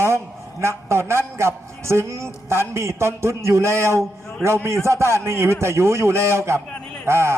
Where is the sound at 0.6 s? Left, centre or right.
Right.